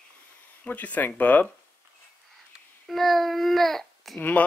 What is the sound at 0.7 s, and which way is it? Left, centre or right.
Speech, left.